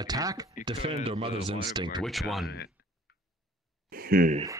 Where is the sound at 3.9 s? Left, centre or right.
Right.